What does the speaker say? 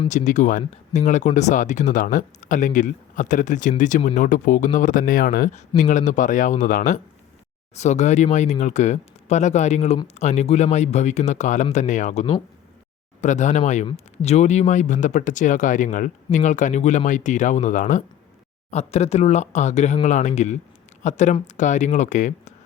ചിന്തിക്കുവാൻ നിങ്ങളെക്കൊണ്ട് സാധിക്കുന്നതാണ്. അല്ലെങ്കിൽ അത്തരത്തിൽ ചിന്തിച്ച് മുന്നോട്ട് പോകുന്നവർ തന്നെയാണ് നിങ്ങളെന്ന് പറയാവുന്നതാണ്. സ്വകാര്യമായി നിങ്ങൾക്ക് പല കാര്യങ്ങളും അനുകൂലമായി ഭവിക്കുന്ന കാലം തന്നെയാകുന്നു. പ്രധാനമായും ജോലിയുമായി ബന്ധപ്പെട്ട ചില കാര്യങ്ങൾ നിങ്ങൾക്ക് അനുകൂലമായി തീരാവുന്നതാണ്. അത്തരത്തിലുള്ള ആഗ്രഹങ്ങളാണെങ്കിൽ അത്തരം കാര്യങ്ങളൊക്കെ.